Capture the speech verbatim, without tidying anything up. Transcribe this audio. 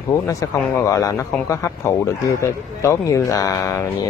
Thuốc nó sẽ không gọi là nó không có hấp thụ được như tốt như là.